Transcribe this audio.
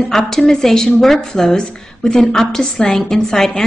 Optimization workflows within optiSLang Insight